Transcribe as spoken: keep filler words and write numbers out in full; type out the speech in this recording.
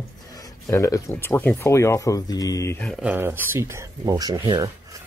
And it's working fully off of the uh, seat motion here.